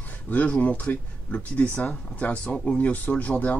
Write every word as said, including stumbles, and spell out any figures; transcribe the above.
Déjà, je vais vous montrer le petit dessin intéressant, OVNI au sol, gendarme.